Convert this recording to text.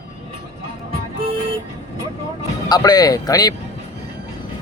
આપણે ઘણી.